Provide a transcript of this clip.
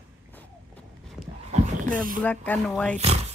The black and white.